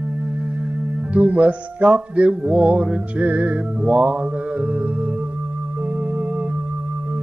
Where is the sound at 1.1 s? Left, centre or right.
Right.